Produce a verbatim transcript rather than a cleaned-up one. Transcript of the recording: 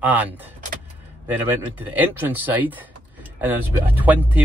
And then I went round to the entrance side, and there's about a twenty